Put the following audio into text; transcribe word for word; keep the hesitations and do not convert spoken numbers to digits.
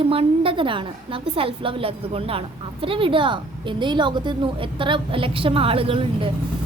മണ്ടത്തരാണ്. നമുക്ക് self love ഇല്ലാത്തത് കൊണ്ടാണ്. അവരെ വിടുക. എന്ത് ഈ ലോകത്ത് എത്ര ലക്ഷം ആളുകളുണ്ട്.